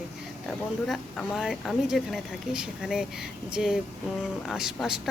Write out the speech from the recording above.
তা বন্ধুরা, আমি যেখানে থাকি সেখানে যে আশপাশটা।